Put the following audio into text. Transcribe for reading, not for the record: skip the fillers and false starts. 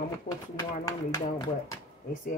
I'm gonna put two more. I normally don't, but they said.